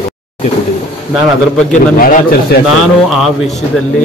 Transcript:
ನಾನು ಅದರ ಬಗ್ಗೆ ನಾನು ಆ ವಿಷಯದಲ್ಲಿ.